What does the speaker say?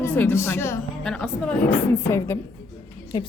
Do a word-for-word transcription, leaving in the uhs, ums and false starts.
Sevdim sanki. Yani aslında ben hepsini sevdim.